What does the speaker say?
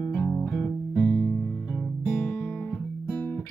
(no speech)